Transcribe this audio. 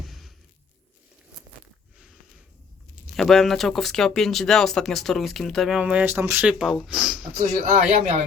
Ja byłem na Działkowskiego 5D ostatnio z Toruńskim, to miałem jakiś tam przypał. A coś. A, ja miałem.